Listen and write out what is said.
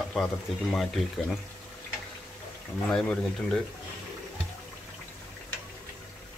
പാത്രത്തേക്ക് മാറ്റി വെക്കുകയാണ്. നന്നായി മുരിഞ്ഞിട്ടുണ്ട്.